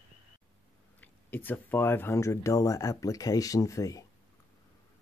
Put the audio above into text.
It's a $500 application fee.